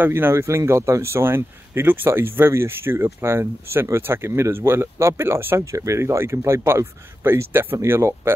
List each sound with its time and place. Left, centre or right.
0.0 s a man's voice: right